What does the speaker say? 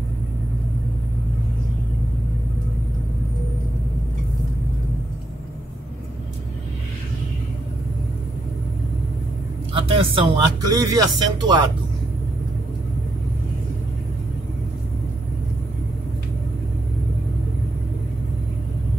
Atenção, aclive acentuado.